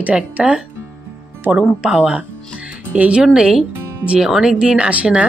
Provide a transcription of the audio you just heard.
এটা একটা পরম পাওয়া। এই জন্যেই যে অনেক দিন আসে না।